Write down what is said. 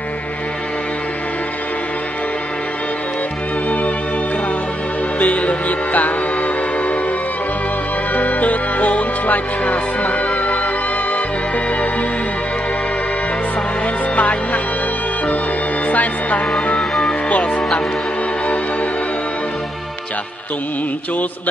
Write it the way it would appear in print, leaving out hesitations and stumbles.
ក្រោយពេលរៀបការទើបអូនឆ្លើយថាស្ម័គ្រសែនស្ដាយណាស់សែនស្ដាយពលស្ដាំចាស់ទុំចូលស្ដី។